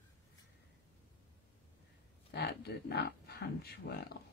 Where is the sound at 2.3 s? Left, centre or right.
Left.